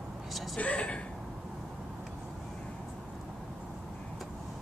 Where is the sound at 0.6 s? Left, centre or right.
Left.